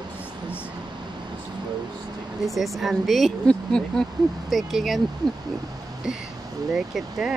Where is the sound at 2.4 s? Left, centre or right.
Centre.